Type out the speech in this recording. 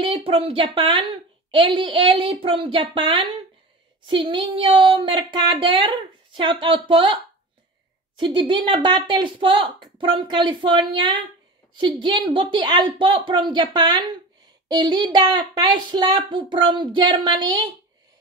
From Japan, Eli Eli from Japan, si Nino Mercader, shout out po. Si Divina Battles po from California, si Jean Butial po from Japan, Elida Tesla po from Germany,